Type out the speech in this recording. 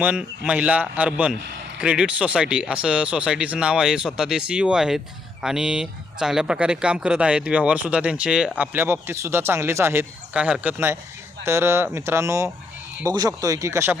मन महिला urban credit society असं सोसायटीचं नाव आहे. स्वतः ते CEO आहेत आणि चांगल्या प्रकारे काम करत आहेत. व्यवहारसुद्धा त्यांचे आपल्या बाबतीतसुद्धा चांगलेच आहेत, काय हरकत नाही. तर मित्रांनो, बघू शकतोय की कशा.